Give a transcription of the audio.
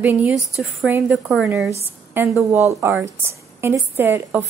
Been used to frame the corners and the wall art, instead of